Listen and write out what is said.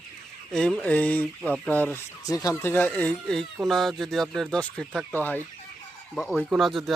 এই আপনার যেখান থেকে এই কোনা যদি আপনার 10 ফিট থাকতো হাইট, বা ওই কোনা যদি।